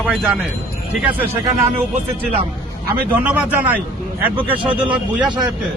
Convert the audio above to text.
সবাই জানে, ঠিক আছে, সেখানে আমি উপস্থিত ছিলাম। আমি ধন্যবাদ জানাই অ্যাডভোকেট শহীদুল হক ভূঁইয়া সাহেবকে।